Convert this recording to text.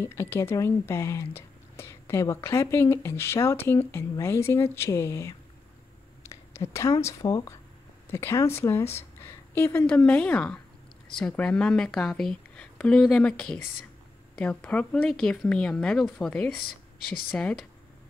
A gathering band. They were clapping and shouting and raising a cheer. The townsfolk, the councillors, even the mayor. So Grandma McGarvey blew them a kiss. "They'll probably give me a medal for this," she said.